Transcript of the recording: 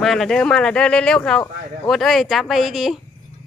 มาละเด้อมาละเด้อเร็วๆเขาโอดเอ้ยจับไว้ดี